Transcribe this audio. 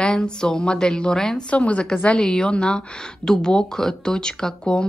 Лоренцо, модель Лоренцо. Мы заказали ее на dubok.com.